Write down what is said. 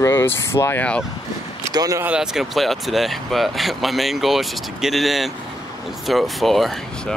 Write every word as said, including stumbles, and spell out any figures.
Rose fly out. Don't know how that's gonna play out today, but my main goal is just to get it in and throw it far. So.